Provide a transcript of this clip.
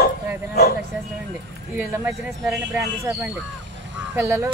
ప్రగతినగర్ లక్ష్యాశ్రమం అండి. వీళ్ళ మధ్యన ఇస్తున్నారండి బ్రాందీ షాప్ అండి. పిల్లలు.